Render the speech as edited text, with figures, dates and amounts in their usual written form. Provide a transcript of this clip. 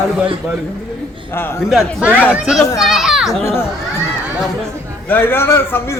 നിന്റെ അച്ഛനും. ഇതാണ് സംവിധാനം.